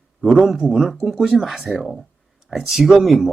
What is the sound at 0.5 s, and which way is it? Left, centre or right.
Speech, centre.